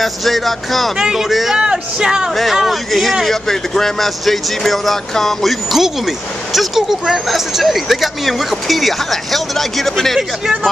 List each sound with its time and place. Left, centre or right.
0.0 s speech: centre
0.9 s speech: centre
1.6 s speech: centre
2.3 s speech: centre